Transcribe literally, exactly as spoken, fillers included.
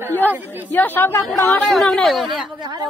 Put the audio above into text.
यो यो सबका कुरामा सुनाउने हो।